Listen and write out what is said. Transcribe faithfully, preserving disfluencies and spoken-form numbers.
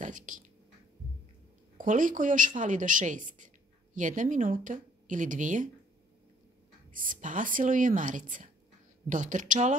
Koliko još fali do šest? Jedna minuta ili dvije? Spasila ju je Marica. Dotrčala.